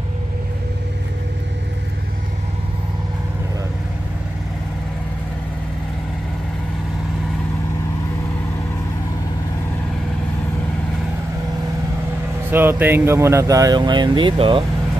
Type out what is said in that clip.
So, tenga muna tayo ngayon dito.